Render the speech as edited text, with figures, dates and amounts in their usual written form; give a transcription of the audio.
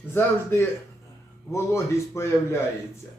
Завжди вологість появляється.